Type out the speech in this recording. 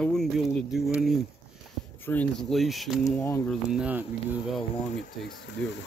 I wouldn't be able to do any translation longer than that because of how long it takes to do.